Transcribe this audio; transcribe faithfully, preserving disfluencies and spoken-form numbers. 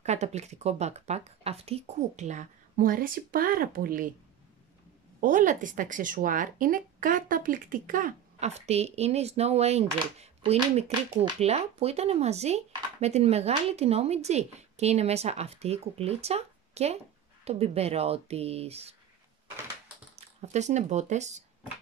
Καταπληκτικό backpack. Αυτή η κούκλα μου αρέσει πάρα πολύ. Όλα της τα αξεσουάρ είναι καταπληκτικά. Αυτή είναι η Snow Angel, που είναι η μικρή κούκλα που ήταν μαζί με την μεγάλη την Omg. Και είναι μέσα αυτή η κουκλίτσα και το μπιμπερό της. Αυτές είναι μπότες.